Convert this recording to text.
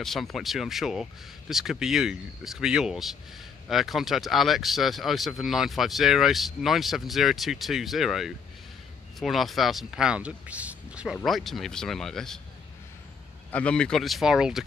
At some point soon, I'm sure. This could be you. This could be yours. Contact Alex, 07950 970220. £4,500. It looks about right to me for something like this. And then we've got It's Far Older.